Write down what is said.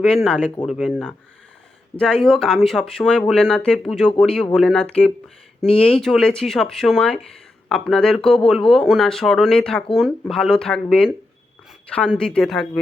নালে করবেন না। যাই হোক, আমি সবসময় ভোলেনাথের পুজো করি, ভোলেনাথকে নিয়েই চলেছি সবসময়। আপনাদেরকেও বলবো ওনার স্মরণে থাকুন, ভালো থাকবেন, শান্তিতে থাকবেন।